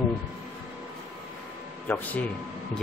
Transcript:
역시.